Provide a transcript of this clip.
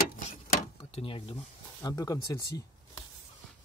Je peux pas tenir avec deux mains. Un peu comme celle-ci.